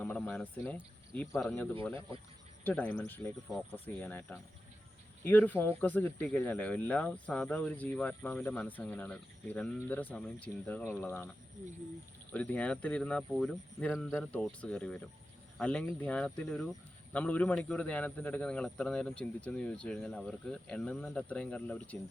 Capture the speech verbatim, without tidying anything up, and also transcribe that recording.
നമ്മുടെ മനസ്സിനെ ഈ പറഞ്ഞതുപോലെ ഒറ്റ ഡയമെൻഷനിലേക്ക് ഫോക്കസ് ചെയ്യാനായിട്ടാണ്. ഈ ഒരു ഫോക്കസ് കിട്ടിക്കഴിഞ്ഞാൽ എല്ലാ സാധാ ഒരു ജീവാത്മാവിന്റെ മനസ്സെങ്ങനെയാണ്? നിരന്തര സമയം ചിന്തകളുള്ളതാണ്. ഒരു ധ്യാനത്തിലിരുന്നാൽ പോലും നിരന്തരം തോട്ട്സ് കയറി വരും. അല്ലെങ്കിൽ ധ്യാനത്തിലൊരു നമ്മൾ ഒരു മണിക്കൂർ ധ്യാനത്തിന്റെ അടുക്ക നിങ്ങൾ എത്ര നേരം ചിന്തിച്ചെന്ന് ചോദിച്ചു കഴിഞ്ഞാൽ അവർക്ക് എണ്ണുന്നതിന്റെ അത്രയും കടൽ അവർ ചിന്തിച്ചു.